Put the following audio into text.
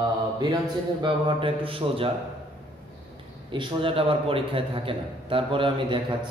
বিরাম চিহ্নের ব্যবহারটা একটু সোজা, এই সোজাটা আবার পরীক্ষায় থাকে না, তারপরে আমি দেখাচ্ছি।